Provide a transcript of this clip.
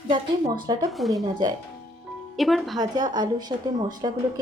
যাতে মশলাটা পুড়ে না যায়। এবার ভাজা আলুর সাথে মশলাগুলোকে